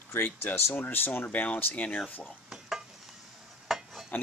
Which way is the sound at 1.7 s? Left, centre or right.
Left.